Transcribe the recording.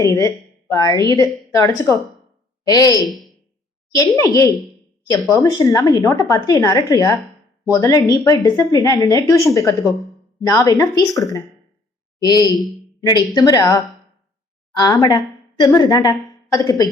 தெரியுது, வழியுது, தொடச்சுக்கோ. ஏய், என்ன ஏய், என் பெர்மிஷன் இல்லாம என் நோட்டை பார்த்துட்டு என்ன அரட்டுறியா? முதல்ல நீ போய் டிசிப்ளினா என்னன்னு டியூஷன் போய் கத்துக்கோ. நான் வேணா ஃபீஸ் கொடுக்குறேன். ஏய், என்னடி திமிரா? ஆமாடா, திமிரு தான்டா. அதுக்கு இப்ப.